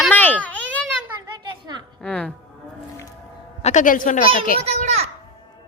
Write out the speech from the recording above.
అమ్మాయి. ఇదే నాకు కనిపెట్టేసిన. అక్క గెలుచుకుంటే అక్కకే. మూత కూడా.